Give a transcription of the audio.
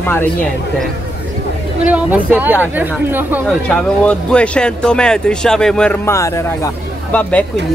Mare niente. Volevamo Non ti piace? No. Noi c'avevo 200 metri, c'avevo il mare, raga. Vabbè, quindi.